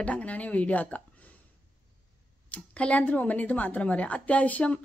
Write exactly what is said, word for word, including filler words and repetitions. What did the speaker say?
അങ്ങനെയാണെങ്കിൽ വീഡിയോ ആക്കാം. കല്യാണത്തിന് മുമ്പ് ഇത് മാത്രം പറയാം, അത്യാവശ്യം.